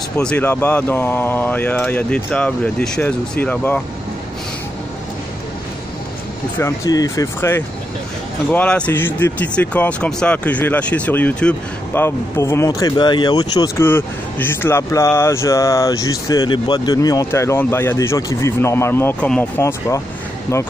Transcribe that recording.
Se poser là-bas, il y a des tables, il y a des chaises aussi là-bas. Il fait frais. Donc voilà, c'est juste des petites séquences comme ça que je vais lâcher sur YouTube pour vous montrer, bah, il y a autre chose que juste la plage, juste les boîtes de nuit en Thaïlande. Bah, il y a des gens qui vivent normalement comme en France, quoi. Donc.